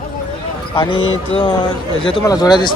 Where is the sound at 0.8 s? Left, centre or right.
Centre.